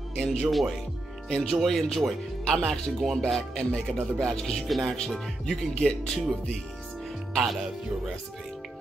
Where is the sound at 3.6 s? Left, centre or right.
Centre.